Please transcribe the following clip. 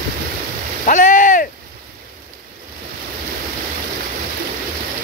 ¡Dale!